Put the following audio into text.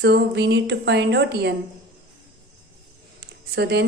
So we need to find out n. So then